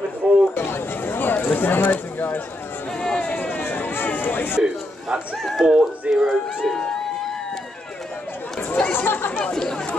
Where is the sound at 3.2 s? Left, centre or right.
Left.